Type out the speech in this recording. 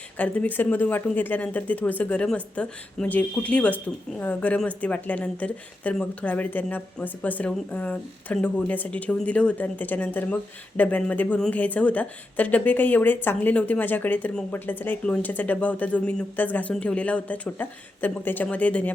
कारण ते मिक्सरमधून वाटून घेतल्यानंतर ते थोडंसं गरम असतं, म्हणजे कुठलीही वस्तू गरम असते वाटल्यानंतर. तर मग थोडा वेळ त्यांना असं पसरवून थंड होण्यासाठी ठेवून दिलं होतं आणि त्याच्यानंतर मग डब्यांमध्ये भरून घ्यायचा होता. तर डबे काही एवढे चांगले नव्हते माझ्याकडे, तर मग म्हटलं चला एक लोणच्याचा डबा होता जो मी नुकताच घासून ठेवलेला होता छोटा, तर मग त्याच्यामध्ये धनिया.